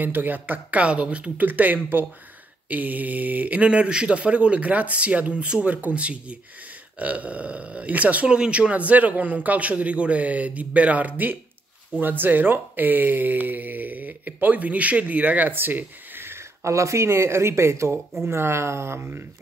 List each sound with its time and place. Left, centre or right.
0.0 s speech: right
1.4 s speech: right
16.2 s speech: right